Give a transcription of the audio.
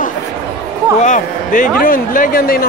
Coif. Det är grundläggande inom